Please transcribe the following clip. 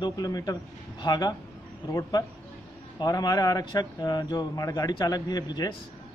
2 kilometre भागा road पर और हमारे आरक्षक जो हमारे गाड़ी चालक भी है ब्रिजेश,